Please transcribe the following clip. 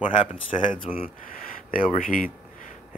What happens to heads when they overheat.